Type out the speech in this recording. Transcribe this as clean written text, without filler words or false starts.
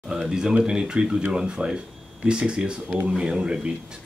December 23, 2015, this 6 years old male rabbit.